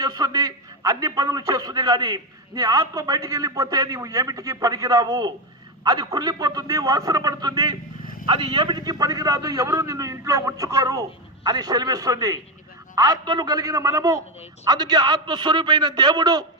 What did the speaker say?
చేస్తుంది, అన్ని పనులు చేస్తుంది. కానీ నీ ఆత్మ బయటికి వెళ్ళిపోతే నీవు ఏమిటికి పనికిరావు. అది కుళ్ళిపోతుంది, వాసన పడుతుంది, అది ఏమిటికి పనికిరాదు, ఎవరు నిన్ను ఇంట్లో ఉంచుకోరు అని సెలవిస్తుంది. ఆత్మను కలిగిన మనము, అందుకే ఆత్మస్వరూపైన దేవుడు.